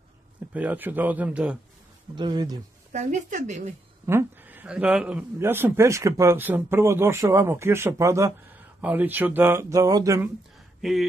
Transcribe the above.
Pa ja ću da odem da vidim. Pa vi ste bili? Hm? Da, ja sam peške, pa sam prvo došao vamo, kiša pada, ali ću da odem i.